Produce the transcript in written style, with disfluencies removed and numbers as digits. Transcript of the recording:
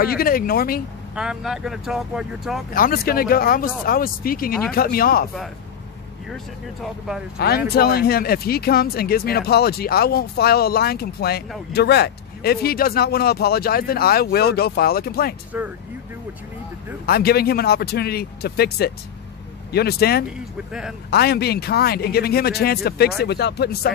Are you going to ignore me? I'm not going to talk while you're talking. I'm just going to go. I was speaking and you cut me off. You're sitting here talking about his I'm telling him if he comes and gives me an apology, I won't file a line complaint direct. If he does not want to apologize, then I will go file a complaint. Sir, you do what you need to do. I'm giving him an opportunity to fix it. You understand? He's within. I am being kind and giving him a chance to fix it without putting some.